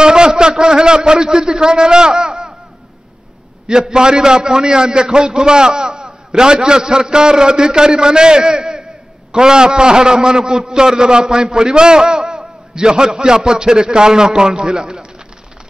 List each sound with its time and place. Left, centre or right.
0.0 s a man's voice: right
3.9 s a man's voice: centre